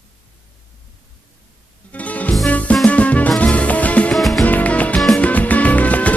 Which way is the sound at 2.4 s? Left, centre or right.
Left.